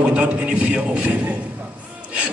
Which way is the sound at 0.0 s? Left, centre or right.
Right.